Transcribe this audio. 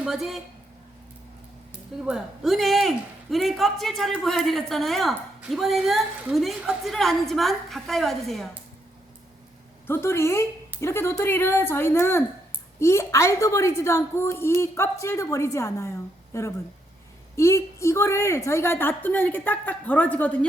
뭐지? 저기 뭐야? 은행 껍질차를 보여드렸잖아요. 이번에는 은행 껍질은 아니지만 가까이 와주세요. 도토리. 이렇게 도토리를 저희는 이 알도 버리지도 않고 이 껍질도 버리지 않아요. 여러분. 이거를 저희가 놔두면 이렇게 딱딱 벌어지거든요.